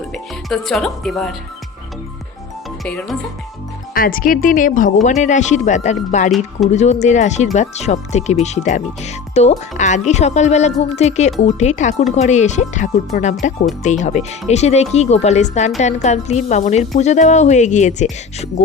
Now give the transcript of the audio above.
তো চলো এবার বেরোনো যাক। আজকের দিনে ভগবানের আশীর্বাদ আর বাড়ির গুরুজনদের আশীর্বাদ সব থেকে বেশি দামি। তো আগে সকালবেলা ঘুম থেকে উঠে ঠাকুর ঘরে এসে ঠাকুর প্রণামটা করতেই হবে। এসে দেখি গোপালের স্নান টান কমপ্লিট, মামনের পুজো দেওয়া হয়ে গিয়েছে।